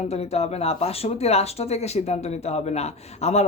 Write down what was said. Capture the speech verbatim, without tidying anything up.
নিতে হবে না, পার্শ্ববর্তী রাষ্ট্র থেকে সিদ্ধান্ত নিতে হবে না। আমার।